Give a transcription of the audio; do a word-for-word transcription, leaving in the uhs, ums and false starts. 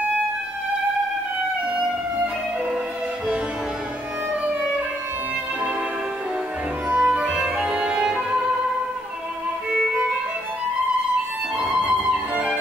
(no speech)